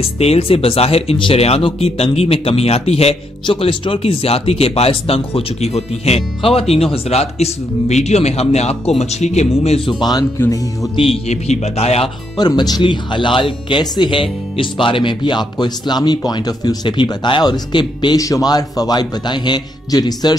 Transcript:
इस तेल से बज़ाहिर इन शरेयानों की तंगी में कमी आती है जो कोलेस्ट्रॉल की ज़्यादती के बायस तंग हो चुकी होती हैं। ख़वातीन हज़रात, इस वीडियो में हमने आपको मछली के मुंह में ज़ुबान क्यों नहीं होती ये भी बताया और मछली हलाल कैसे है इस बारे में भी आपको इस्लामी point of view से भी बताया और इसके बेशुमार फ़वाइद बताए हैं जो रिसर्च।